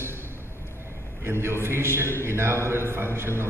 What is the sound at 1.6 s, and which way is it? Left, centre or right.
Mantra, right.